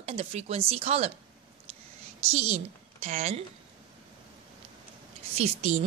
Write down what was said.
And the frequency column. Key in 10, 15,